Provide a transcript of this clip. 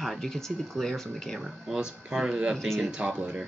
God, you can see the glare from the camera. Well, it's part of that being in top loader.